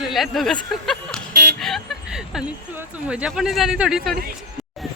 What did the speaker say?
आहेत दोघं आणि खूप मजा पण झाली थोडी थोडी.